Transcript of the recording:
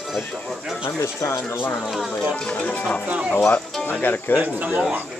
I'm just trying to learn a little bit. Oh, I got a cousin that does.